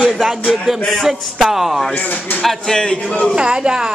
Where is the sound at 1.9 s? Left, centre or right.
Left.